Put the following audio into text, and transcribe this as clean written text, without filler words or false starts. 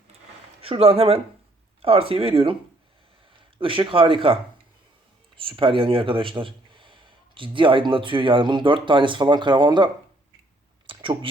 Şuradan hemen artıyı veriyorum. Işık harika. Süper yanıyor arkadaşlar. Ciddi aydınlatıyor yani. Bunun 4 tanesi falan karavanda çok.